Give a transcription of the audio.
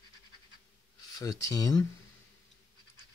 13.